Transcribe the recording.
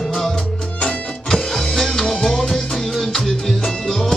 I spend the whole day stealing chickens.